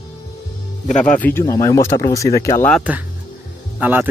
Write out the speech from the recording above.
Gravar vídeo não, mas eu vou mostrar pra vocês aqui a lata. A lata.